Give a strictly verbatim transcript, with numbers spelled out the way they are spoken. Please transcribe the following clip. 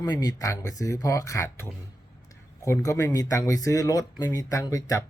ไม่มีตังค์ไปซื้อเพราะขาดทุน คนก็ไม่มีตังค์ไปซื้อรถ ไม่มีตังค์ไปจับ